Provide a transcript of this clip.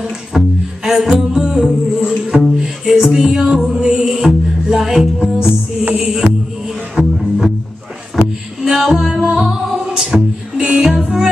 And the moon is the only light we'll see. Now I won't be afraid.